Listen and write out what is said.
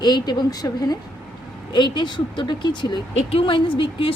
8 এবং 7-এ। 8-এর সূত্রটা কী ছিল? A cube minus B cube.